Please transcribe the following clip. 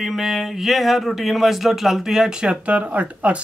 में ये है रूटीन वाइज जो चलती है 76,